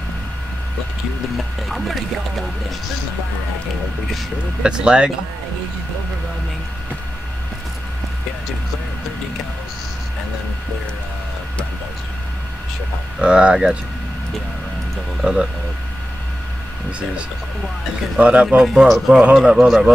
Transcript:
Like, you're the medic, but you got a goddamn sniper rifle. Like, we sure That's lag? Lag is just overwhelming. Yeah, dude, clear decals and then clear Randalls. Should help. I got you. Yeah, Randalls. Hold up. Let me see this. Hold up, oh, bro, hold up, hold up.